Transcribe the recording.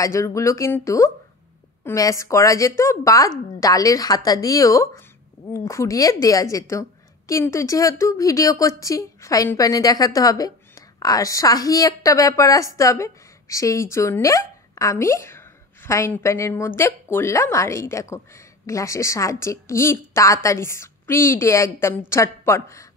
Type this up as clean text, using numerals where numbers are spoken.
গাজরগুলো কিন্তু ম্যাশ করা যেত বা ডালের হাতা দিয়েও ঘুরিয়ে দেয়া যেত, কিন্তু যেহেতু ভিডিও করছি, ফ্রাইং প্যানে দেখাতে হবে আর শাহি একটা ব্যাপার আসতে হবে, সেই জন্যে আমি ফ্রাইং প্যানের মধ্যে করলাম। আর এই দেখো গ্লাসের সাহায্যে কি তাড়াতাড়ি স্পিডে একদম ঝটপট।